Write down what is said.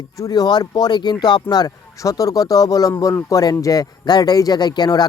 চুরি হওয়ার পরে কিন্তু আপনার সতর্কতা অবলম্বন করেন যে গাড়িটা এই জায়গায় কেন।